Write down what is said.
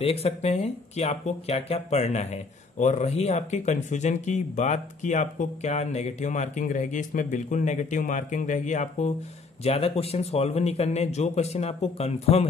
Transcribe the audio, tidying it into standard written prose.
देख सकते हैं कि आपको क्या क्या पढ़ना है। और रही आपकी कंफ्यूजन की बात कि आपको क्या नेगेटिव मार्किंग रहेगी, इसमें बिल्कुल नेगेटिव मार्किंग रहेगी। आपको ज़्यादा क्वेश्चन सॉल्व नहीं करने, जो क्वेश्चन आपको कंफर्म।